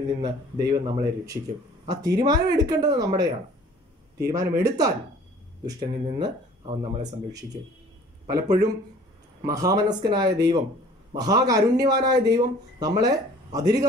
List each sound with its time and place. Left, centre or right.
0.2 s speech: centre
8.3 s speech: centre